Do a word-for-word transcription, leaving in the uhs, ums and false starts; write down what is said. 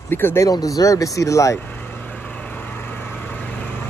Because they don't deserve to see the light.